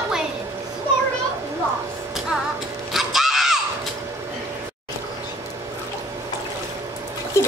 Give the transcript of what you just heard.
Win. Florida lost. Again!